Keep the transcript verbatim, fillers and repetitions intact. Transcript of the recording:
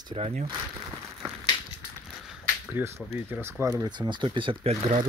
Стиранию. Кресло, видите, раскладывается на сто пятьдесят пять градусов.